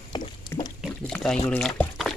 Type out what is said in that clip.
Just ആക്കി കൊടുക്കാം.